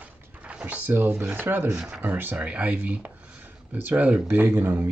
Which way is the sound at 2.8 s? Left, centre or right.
Right.